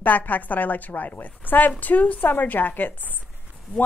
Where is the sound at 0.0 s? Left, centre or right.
Left.